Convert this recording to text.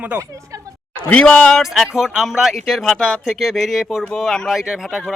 Viewers, এখন আমরা ইটের ভাটা থেকে বেরিয়ে পড়ব। আমরা ইটের ভাটা ঘোরা।